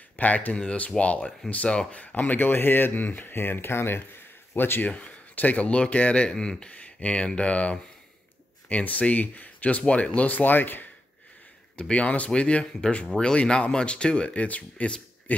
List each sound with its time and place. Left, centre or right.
0.2 s speech: left
2.3 s speech: left
4.8 s speech: left
6.3 s speech: centre
6.7 s speech: left
11.9 s speech: left